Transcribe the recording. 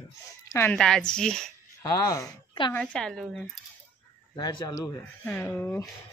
अंदाजी। हाँ। कहाँ चालू है? लाइट चालू है। हाँ।